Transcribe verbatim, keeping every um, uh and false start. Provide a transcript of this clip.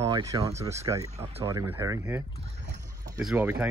High chance of a skate uptiding with herring here. This is why we came.